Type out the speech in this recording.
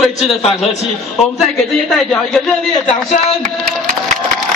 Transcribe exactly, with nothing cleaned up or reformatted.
对峙的反核七，我们再给这些代表一个热烈的掌声。